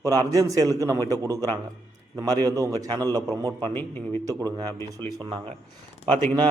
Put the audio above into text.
ஒரு அர்ஜென்ட் சேலுக்கு நம்மகிட்ட கொடுக்குறாங்க. இந்த மாதிரி வந்து உங்கள் சேனலில் ப்ரொமோட் பண்ணி நீங்கள் விற்று கொடுங்க அப்படின்னு சொல்லி சொன்னாங்க. பார்த்தீங்கன்னா.